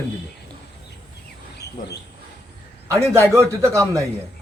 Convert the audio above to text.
दिले आणि जागेवर तिथं काम नाही आहे.